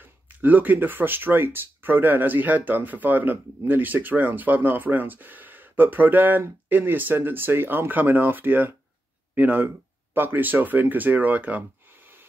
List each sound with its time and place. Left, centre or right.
0.0 s speech: right